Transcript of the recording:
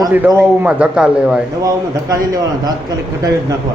ખોટી દવાઓમાં ધક્કા લેવાય. દવાઓમાં ધક્કા નહીં લેવાના, તાત્કાલિક કઢાવી જ નાખવાના.